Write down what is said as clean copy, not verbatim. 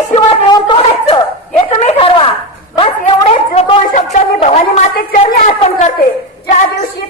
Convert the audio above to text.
शिवा देऊन तोडायचं हे तुम्ही ठरवा. बस एवढेच दोन शब्द मी भवानी माते चरणी अर्पण करते. ज्या दिवशी.